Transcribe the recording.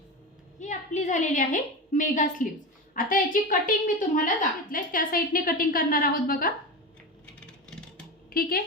ही आपली झालेली आहे मेगा स्लीव्ह. आता याची कटिंग मी तुम्हाला दाखवलंय, त्या साईडने कटिंग करणार आहोत बघा. ठीक आहे.